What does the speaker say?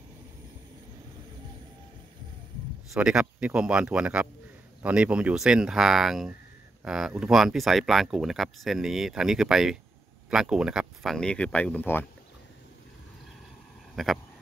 สวัสดีครับนิคมออนทัวร์นะครับ ตอนนี้ผมอยู่เส้นทาง อุทุมพรพิสัยปรางกู่นะครับ เส้นนี้ทางนี้คือไป ปรางกู่นะครับ ฝั่งนี้คือไปอุทุมพร นะครับ